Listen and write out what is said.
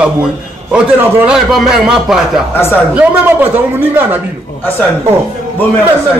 Boye ote na kolona epa mare mapata. Yo me mapata ngo moninga na bino. Asani. Oh.